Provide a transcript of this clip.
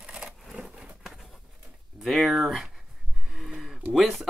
There. With